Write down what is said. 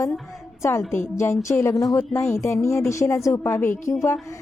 चालते. ज्यांचे लग्न होत नाही त्यांनी या दिशेला झोपावे किंवा.